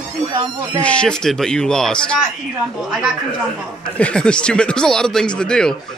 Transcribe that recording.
You shifted, but you lost. I got King John Bolt. I got King John Bolt. There's too many. There's a lot of things to do.